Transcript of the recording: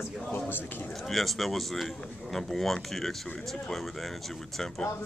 What was the key to that? Yes, that was the number one key, actually, to play with energy, with tempo.